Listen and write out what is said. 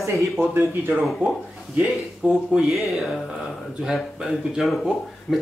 ऐसे ही पौधों की जड़ों को ये जो है इनको जड़ों को में।